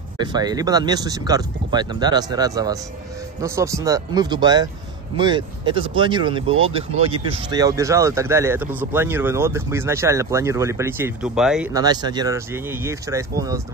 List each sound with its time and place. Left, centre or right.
0.2 s speech: centre